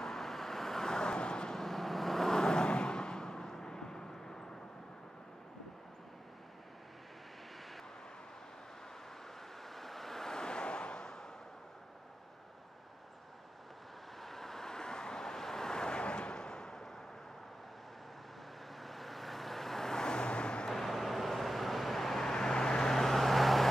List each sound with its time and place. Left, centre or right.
0.0 s vehicle: centre
1.6 s vehicle: centre
9.6 s vehicle: centre
14.2 s vehicle: centre
18.8 s vehicle: centre; by 20.6 s left
20.7 s vehicle: centre
22.3 s vehicle: centre